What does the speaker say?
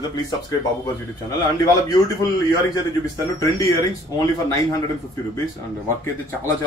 Please subscribe Babu Bus YouTube channel. And ఇవాళ beautiful ear rings అయితే చూపిస్తాను. Trendy earrings only for ₹950. And work అయితే చాలా చాలా.